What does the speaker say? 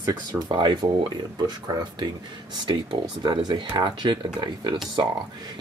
Survival and bushcrafting staples, and that is a hatchet, a knife, and a saw.